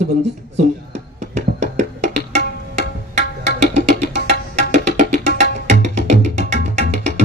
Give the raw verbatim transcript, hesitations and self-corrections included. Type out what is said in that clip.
बंद सुनिए।